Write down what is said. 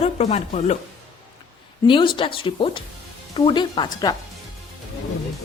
প্রমাণ করল। News desk report, today Panchgram.